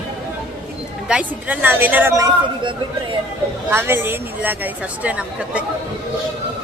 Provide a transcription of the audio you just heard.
Guys, ಇದ್ರಲ್ಲಿ ನಾವೇನಾರ ಮೈಸೂರಿಗೆ ಹೋಗ್ಬಿಟ್ರೆ ಆಮೇಲೆ ಏನಿಲ್ಲ ಗೈಸ್, ಅಷ್ಟೇ ನಮ್ಮ ಕತೆ.